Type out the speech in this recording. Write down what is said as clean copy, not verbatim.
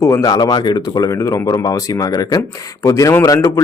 வந்து அளவாக எடுத்துக்கொள்ள வேண்டியது ரொம்ப ரொம்ப அவசியமாக இருக்குது. இப்போ தினமும் 2.